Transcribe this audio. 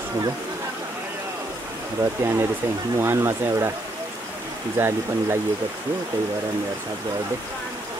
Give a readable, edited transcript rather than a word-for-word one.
र त्यहाँनिर चाहिँ मुहानमा चाहिँ एउटा जाली पनि लगाइएको थियो, त्यही भएर मेयर साहबले अहिले।